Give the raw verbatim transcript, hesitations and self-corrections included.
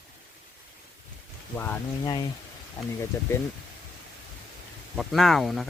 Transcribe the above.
หวาหน่วยใหญ่อันนี้ก็จะเป็น บักนาวนะ